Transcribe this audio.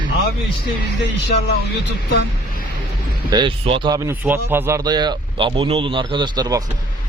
Abi işte biz de inşallah YouTube'dan. Evet, Suat abinin Suat Pazar'da'ya abone olun arkadaşlar bak.